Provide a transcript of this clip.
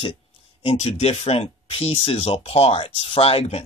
it into different pieces or parts, fragments.